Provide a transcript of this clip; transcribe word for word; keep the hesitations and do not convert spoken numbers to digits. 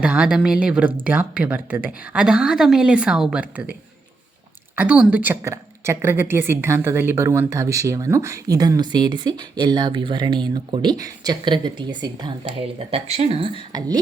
ಅದಾದ ಮೇಲೆ ವೃದ್ಧಾಪ್ಯ ಬರ್ತದೆ, ಅದಾದ ಮೇಲೆ ಸಾವು ಬರ್ತದೆ. ಅದು ಒಂದು ಚಕ್ರ. ಚಕ್ರಗತಿಯ ಸಿದ್ಧಾಂತದಲ್ಲಿ ಬರುವಂತಹ ವಿಷಯವನ್ನು ಇದನ್ನು ಸೇರಿಸಿ ಎಲ್ಲ ವಿವರಣೆಯನ್ನು ಕೊಡಿ. ಚಕ್ರಗತಿಯ ಸಿದ್ಧಾಂತ ಹೇಳಿದ ತಕ್ಷಣ ಅಲ್ಲಿ.